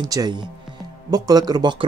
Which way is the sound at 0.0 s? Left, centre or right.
Centre.